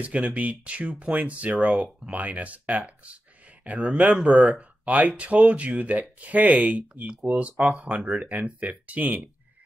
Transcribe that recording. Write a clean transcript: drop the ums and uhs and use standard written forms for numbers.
Is going to be 2.0 minus x. And remember, I told you that k equals 115.